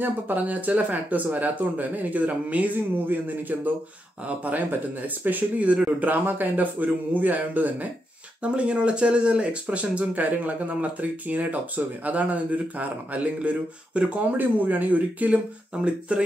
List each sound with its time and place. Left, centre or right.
0.0 s speech: right
8.4 s speech: right
14.3 s speech: right